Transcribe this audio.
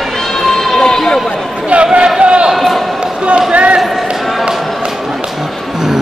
Like 301. Go, Randall! Go, Ben!